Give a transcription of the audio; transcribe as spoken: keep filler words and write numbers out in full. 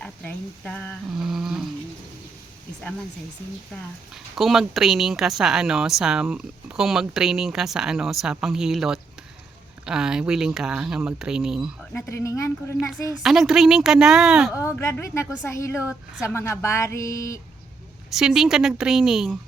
Ah, thirty. Mm. May isa man sesenta. Kung mag-training ka sa ano sa kung mag-training ka sa ano sa panghilot, ah, willing ka nga mag-training? Oh, natrainingan ko rin na, sis. Ah, nag-training ka na. Oo, graduate na ko sa hilot, sa mga bari. Sinding ka nag-training?